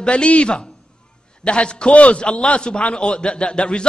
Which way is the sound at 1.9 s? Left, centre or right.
Left.